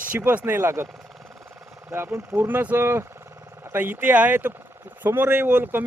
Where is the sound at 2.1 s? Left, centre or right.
Right.